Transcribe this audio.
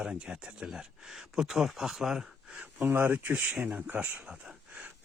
Gətirdilər. Bu torpaqlar bunları gülşəylə qarşıladı.